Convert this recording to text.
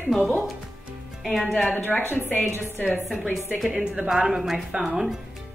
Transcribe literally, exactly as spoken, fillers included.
Mobile, and uh, the directions say just to simply stick it into the bottom of my phone.